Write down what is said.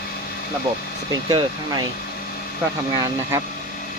ระบบสปริงเกอร์ข้างใน ก็ทำงานนะครับ